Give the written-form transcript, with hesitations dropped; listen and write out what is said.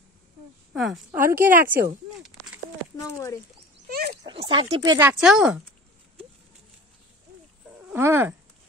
अरू के राख्छौ? सागटिपेट राख्छौ?